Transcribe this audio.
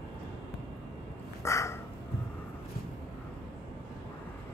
(no speech)